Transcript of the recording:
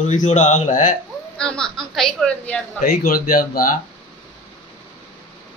ஒரு வயசோட ஆகல. ஆமா, அவன் கை குழந்தையா இருந்தான். கை குழந்தையா இருந்தான்.